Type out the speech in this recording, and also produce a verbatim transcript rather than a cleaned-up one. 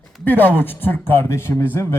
Bir avuç Türk kardeşimizin ve